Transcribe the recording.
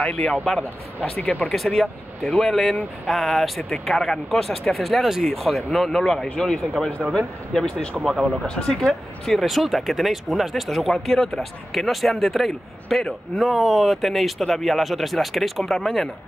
He liado parda. Así que porque ese día te duelen, se te cargan cosas, te haces llagas y joder, no lo hagáis. Yo lo hice en Cavalls del Vent, ya visteis cómo acabó la cosa. Así que si resulta que tenéis unas de estas o cualquier otras que no sean de trail, pero no tenéis todavía las otras y las queréis comprar mañana,